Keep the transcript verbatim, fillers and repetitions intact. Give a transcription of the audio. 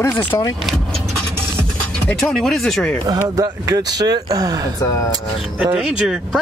What is this, Tony? Hey, Tony, what is this right here? Uh, that good shit. It's uh, a danger.